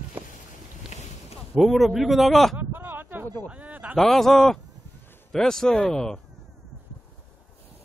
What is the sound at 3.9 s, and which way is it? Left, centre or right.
Speech, centre.